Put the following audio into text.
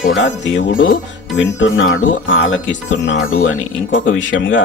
కూడా దేవుడు వింటున్నాడు, ఆలకిస్తున్నాడు అని. ఇంకొక విషయంగా.